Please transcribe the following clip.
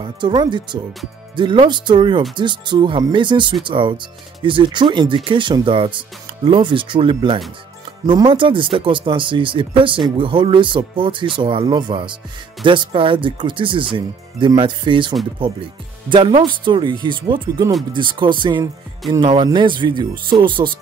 To round it up, the love story of these two amazing sweethearts is a true indication that love is truly blind. No matter the circumstances, a person will always support his or her lovers despite the criticism they might face from the public. Their love story is what we're going to be discussing in our next video, so subscribe.